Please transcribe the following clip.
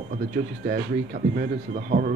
Of the Judges Dares recap the murders of the horror.